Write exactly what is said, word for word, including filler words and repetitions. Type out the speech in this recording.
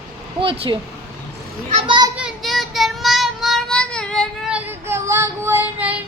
શું થયું? આ બાજુ જીવ માર માર માર વાઘ હોય.